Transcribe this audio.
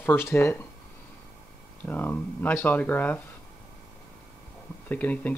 First hit. Nice autograph. I don't think anything